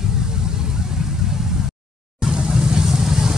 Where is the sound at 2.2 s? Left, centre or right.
Right.